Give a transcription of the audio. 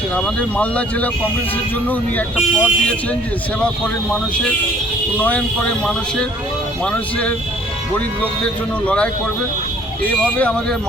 আমাদের মালদা জেলা কংগ্রেসের জন্য উনি একটা পথ দিয়েছেন যে সেবা করেন মানুষের, উন্নয়ন করে মানুষের, মানুষের গরিব লোকদের জন্য লড়াই করবে। এইভাবে আমাদের।